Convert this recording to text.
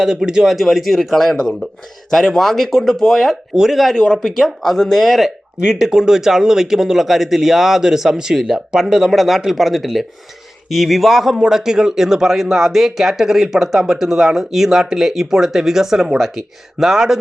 അത് പിടിച്ചു മാറ്റി വലിച്ചേറി കളയേണ്ടതുണ്ട്. കാര്യം വാങ്ങിക്കൊണ്ട് പോയാൽ ഒരു കാര്യം ഉറപ്പിക്കാം, അത് നേരെ വീട്ടിൽ കൊണ്ടുവച്ച് അള്ളു വയ്ക്കുമെന്നുള്ള കാര്യത്തിൽ യാതൊരു സംശയവുമില്ല. പണ്ട് നമ്മുടെ നാട്ടിൽ പറഞ്ഞിട്ടില്ലേ, ഈ വിവാഹം മുടക്കികൾ എന്ന് പറയുന്ന അതേ കാറ്റഗറിയിൽ പെടുത്താൻ പറ്റുന്നതാണ് ഈ നാട്ടിലെ ഇപ്പോഴത്തെ വികസനം മുടക്കി. നാട്.